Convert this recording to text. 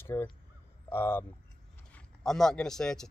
I'm not going to say it's a